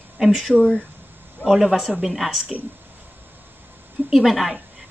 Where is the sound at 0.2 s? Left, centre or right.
Centre.